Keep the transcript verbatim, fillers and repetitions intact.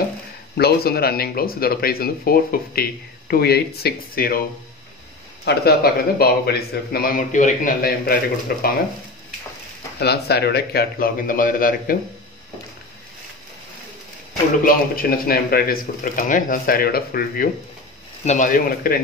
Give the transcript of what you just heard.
Blouse வந்து running blouse. இதோட price வந்து four fifty, two eight six zero. அடுத்ததாக பார்க்குறது பாகுபலி சில்க். இந்த மாதிரி முட்டி வரைக்கும் நல்லா எம்ப்ராய்டரி கொடுத்துருப்பாங்க. அதான் சாரியோட கேட்லாக். இந்த மாதிரி தான் இருக்குது. உள்ளுக்குள்ள உங்களுக்கு சின்ன சின்ன எம்ப்ராய்டரிஸ் கொடுத்துருக்காங்க. இதான் சாரியோட ஃபுல் வியூ. இந்த மாதிரி உங்களுக்கு ரெண்டு.